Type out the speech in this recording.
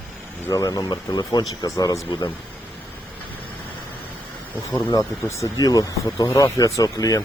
Взяли номер телефончика, зараз будемо оформляти то все діло. Фотографія цього клієнта.